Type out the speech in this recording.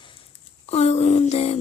아이고, 근데.